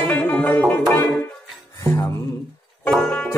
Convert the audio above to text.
Ham.